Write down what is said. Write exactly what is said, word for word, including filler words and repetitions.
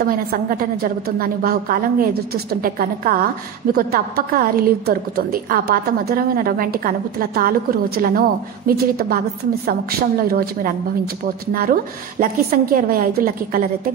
అద్భుతమైన సంఘటన జరుగుతుందని బహుకాలంగా ఎదురు చూస్తుంటే కనుక మీకు తప్పక రిలీఫ్ దొరుకుతుంది. ఆ పాత మధురమైన రొమాంటిక్ అనుభూతుల తాలూకు రోజులను మీ జీవిత భాగస్వామి సమక్షంలో ఈ రోజు మీరు అనుభవించబోతున్నారు. లక్కీ సంఖ్య ఇరవై ఐదు, లక్కీ కలర్ అయితే.